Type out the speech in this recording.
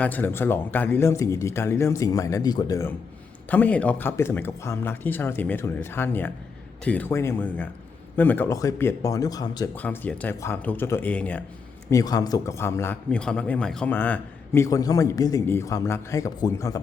การเฉลิมฉลองการริเริ่มสิ่งดีๆการริเริ่มสิ่งใหม่และดีกว่าเดิมทำให้ Eight of Cups เปรียบเสมือนกับความรักที่ชาวราศีเมถุนหลายท่านเนี่ยถือถ้วยในมืออะมันเหมือนกับเราเคยเปียกปอนด้วยความเจ็บความเสียใจความทุกข์จนตัวเองเนี่ยมีความสุขกับความรัก มีความรักใหม่ๆเข้ามา มีคนเข้ามาหยิบยื่นสิ่งดีความรักให้กับคุณความสัม